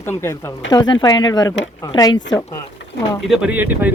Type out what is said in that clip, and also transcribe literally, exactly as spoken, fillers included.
ತನಕ ಇರ್ತಾವೆ. Thousand five ಹಂಡ್ರೆಡ್ವರೆಗೂ trains. ಹಾಂ, ಇದೇ ಬರೀ ಏಯ್ಟಿ ಫೈವ್.